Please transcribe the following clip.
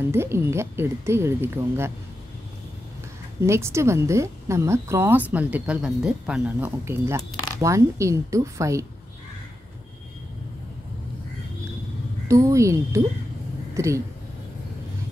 வந்து இங்கே எடுத்து எழுதிக்கோங்க. நெக்ஸ்ட்டு வந்து நம்ம கிராஸ் மல்டிபிள் வந்து பண்ணணும். ஓகேங்களா? 1 into 5, 2 into 3.